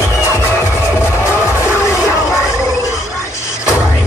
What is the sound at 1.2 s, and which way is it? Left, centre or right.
Music, left.